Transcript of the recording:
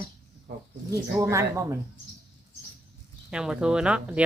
ขอบคุณ นี่โทรมาแล้วบ่มัน ยังบ่โทรเนาะเดี๋ยว